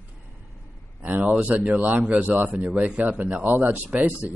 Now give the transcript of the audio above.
And all of a sudden your alarm goes off and you wake up, and all that space that